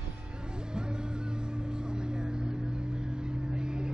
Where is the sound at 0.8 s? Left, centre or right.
Right.